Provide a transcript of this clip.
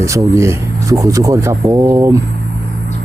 โชคดีสุขุสุขคนครับผม